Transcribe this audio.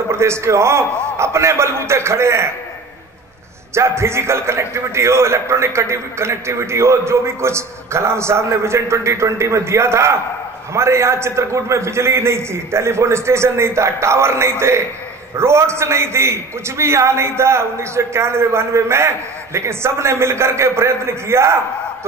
प्रदेश के हों, अपने बलबूते खड़े हैं। चाहे फिजिकल कनेक्टिविटी हो, इलेक्ट्रॉनिक कनेक्टिविटी हो, जो भी कुछ कलाम साहब ने विजन 2020 में दिया था। हमारे यहाँ चित्रकूट में बिजली नहीं थी, टेलीफोन स्टेशन नहीं था, टावर नहीं थे, रोड्स नहीं थी, कुछ भी यहाँ नहीं था 1991-92 में। लेकिन सबने मिलकर के प्रयत्न किया। तो।